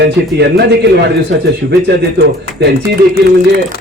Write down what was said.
शेट्टी यांना देखील वाढदिवसाच्या शुभेच्छा देतो. त्यांची देखील म्हणजे.